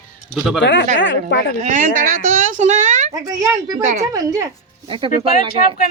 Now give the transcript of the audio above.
দুটো পারা। হ্যাঁ, দাঁড়া তো শোনা। একটা ইয়ান পেপার ছাপেন যে। একটা পেপার লাগে। ছাপ।